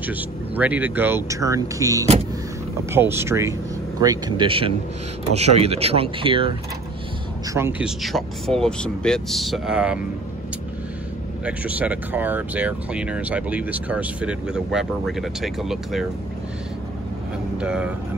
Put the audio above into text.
Just ready to go, turnkey upholstery, great condition. I'll show you the trunk here. Trunk is chock full of some bits, extra set of carbs, air cleaners. I believe this car is fitted with a Weber. We're going to take a look there and